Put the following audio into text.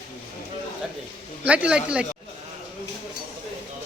Light, light, light.